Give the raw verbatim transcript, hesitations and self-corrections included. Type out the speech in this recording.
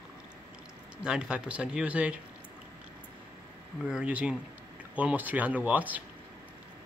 ninety-five percent usage. We're using almost three hundred watts.